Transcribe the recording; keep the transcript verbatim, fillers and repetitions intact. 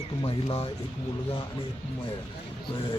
एक महिला, एक मुलगा आणि एक.